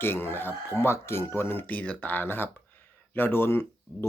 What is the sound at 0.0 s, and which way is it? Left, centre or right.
Speech, left.